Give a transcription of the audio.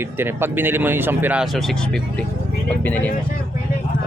Rin. Pag binili mo yung isang piraso, 650. Pag binili mo.